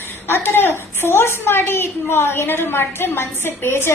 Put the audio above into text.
ಆತರ ಫೋರ್ಸ್ ಮಾಡಿ ಏನಾದ್ರು ಮಾಡಿದ್ರೆ ಮನ್ಸಿಗೆ ಬೇಜಾರ್.